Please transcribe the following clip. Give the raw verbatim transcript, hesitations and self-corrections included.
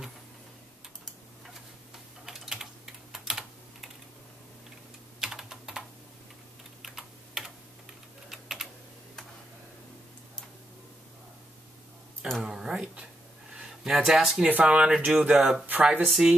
All right. Now it's asking if I want to do the privacy.